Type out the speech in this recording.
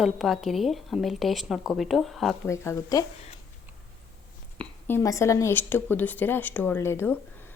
ಸ್ವಲ್ಪ ಹಾಕಿರಿ, ಆಮೇಲೆ ಟೇಸ್ಟ್ ನೋಡ್ಕೊಬಿಟ್ಟು ಹಾಕಬೇಕಾಗುತ್ತೆ. ಈ ಮಸಾಲಾನ ಎಷ್ಟು ಕುದಿಸ್ತೀರ ಅಷ್ಟು ಒಳ್ಳೆಯದು.